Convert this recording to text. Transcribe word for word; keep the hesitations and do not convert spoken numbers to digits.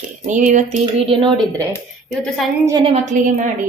ನೀವು ಇವತ್ತು ಈ ವಿಡಿಯೋ ನೋಡಿದರೆ ಇವತ್ತು ಸಂಜೆನೆ ಮಕ್ಕಳಿಗೆ ಮಾಡಿ.